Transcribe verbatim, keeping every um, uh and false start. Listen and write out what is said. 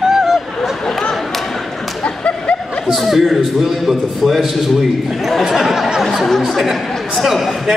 The spirit is willing, but the flesh is weak. That's what we say. So now.